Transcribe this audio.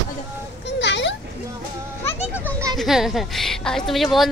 Kangaroo? हाँ, देखो kangaroo. आज तो मुझे बहुत।